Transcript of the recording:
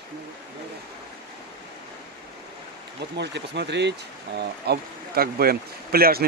Вот можете посмотреть, как бы пляжный.